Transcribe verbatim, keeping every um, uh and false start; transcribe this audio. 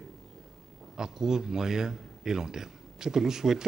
à court, moyen et long terme. Ce que nous souhaitons.